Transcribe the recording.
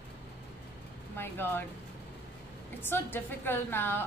My God, it's so difficult now.